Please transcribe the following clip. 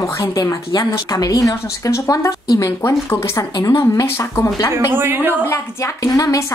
Gente maquillando, camerinos, no sé qué, no sé cuántos. Y me encuentro con que están en una mesa, como en plan 21 Blackjack, en una mesa.